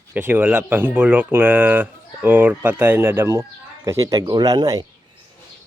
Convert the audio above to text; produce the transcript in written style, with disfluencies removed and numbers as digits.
Kasi wala pang bulok na or patay na damo. Kasi tag-ulan na eh.